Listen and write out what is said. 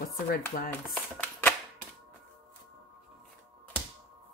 What's the red flags?